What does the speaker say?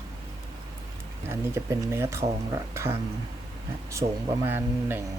อันนี้จะเป็นเนื้อทองระฆัง สูงประมาณ